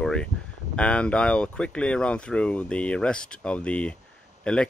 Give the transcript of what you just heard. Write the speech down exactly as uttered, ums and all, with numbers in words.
And I'll quickly run through the rest of the election.